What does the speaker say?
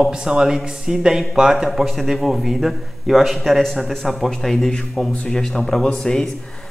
Opção ali que se der empate, a aposta é devolvida. Eu acho interessante essa aposta aí, deixo como sugestão para vocês.